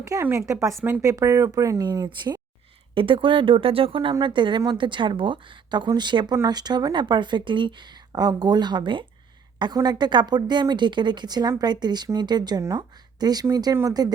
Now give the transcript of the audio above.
আমি একটা পার্চমেন্ট পেপারের উপরে নিয়ে নিচ্ছি। এতে করে ডোটা যখন আমরা তেলের মধ্যে ছাড়বো তখন শেপও নষ্ট হবে না, পারফেক্টলি গোল হবে। এখন একটা কাপড় দিয়ে আমি ঢেকে রেখেছিলাম প্রায় 30 মিনিটের জন্য। 30 মিনিটের মধ্যে।